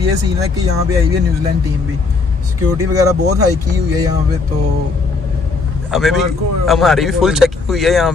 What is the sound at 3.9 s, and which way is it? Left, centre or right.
Speech, centre.